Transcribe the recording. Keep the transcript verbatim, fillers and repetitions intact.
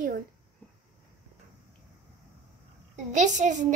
This is.